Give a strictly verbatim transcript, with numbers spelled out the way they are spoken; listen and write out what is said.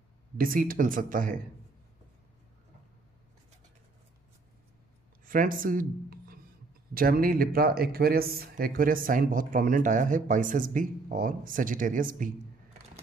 Deceit मिल सकता है। Friends, Gemini, Libra, Aquarius, Aquarius sign बहुत प्रोमिनेंट आया है, पाइसेस भी और सेजिटेरियस भी।